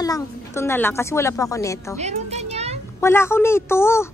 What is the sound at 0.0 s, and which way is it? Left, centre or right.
Speech, centre.